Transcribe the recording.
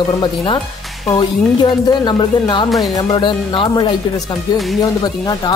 அப்புறம் பார்த்தீங்கன்னா இங்கே வந்து நம்மளுக்கு நம்மளோட normal IP address காமிக்கும். இங்கே வந்து பார்த்தீங்கன்னா.